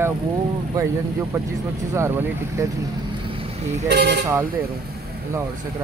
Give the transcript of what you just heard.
वो भाईजान जो 25-25 हज़ार वाली टिकटें थी, ठीक है, एक मिसाल दे रहा हूँ, लाहौर से।